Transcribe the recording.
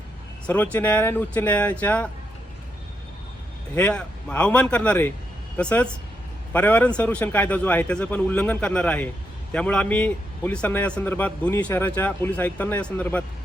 सर्वोच्च न्यायालय आणि उच्च न्यायालयाच्या हे अवमान करणारे, तसंच पर्यावरण संरक्षण कायदा जो आहे त्याचं पण उल्लंघन करणार आहे. त्यामुळे आम्ही पोलिसांना या संदर्भात, दोन्ही शहराच्या पोलीस आयुक्तांना या संदर्भात.